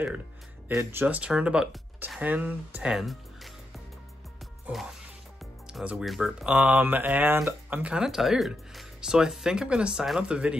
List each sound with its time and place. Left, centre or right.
0.7 s speech: centre
4.6 s speech: centre